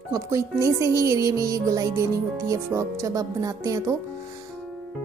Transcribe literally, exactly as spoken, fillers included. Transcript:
आपको इतने से ही एरिया में ये गोलाई देनी होती है फ्रॉक जब आप बनाते हैं तो।